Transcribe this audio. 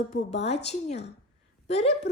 До побачення. Перепрошую.